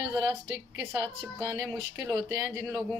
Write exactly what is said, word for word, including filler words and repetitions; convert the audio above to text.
ज़रा स्टिक के साथ चिपकाने मुश्किल होते हैं। जिन लोगों।